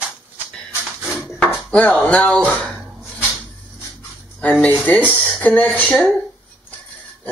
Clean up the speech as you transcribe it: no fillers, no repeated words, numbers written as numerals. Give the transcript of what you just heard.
Well, now I made this connection.